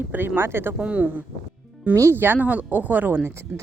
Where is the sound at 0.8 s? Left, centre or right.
Right.